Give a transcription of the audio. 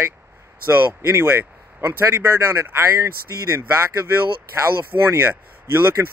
So anyway, I'm Teddy Bear down at Ironsteed in Vacaville, California. You're looking